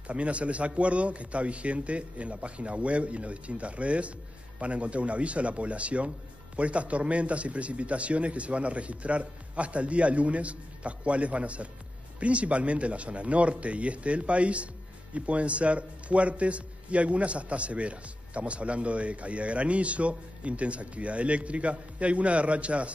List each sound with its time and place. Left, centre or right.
0.0 s a man's voice: right